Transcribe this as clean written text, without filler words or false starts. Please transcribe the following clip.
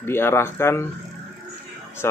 Diarahkan.